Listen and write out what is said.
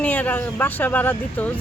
বাসা ভাড়া দিত।